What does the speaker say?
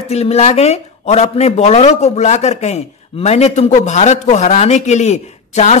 तिलमिला गए और अपने बॉलरों को बुलाकर कहें, मैंने तुमको भारत को हराने के लिए 400।